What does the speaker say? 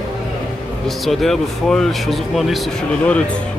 Das ist zwar derbe voll, ich versuche mal nicht so viele Leute